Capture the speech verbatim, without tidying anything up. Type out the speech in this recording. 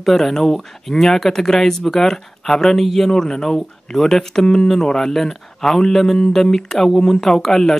ነው። እኛ ከትግራይ ህዝብ ጋር አብረን እየኖርን ነው። ለወደፊትም እንኖራለን። አሁን ለምን እንደሚቃወሙን ታውቃላችሁ?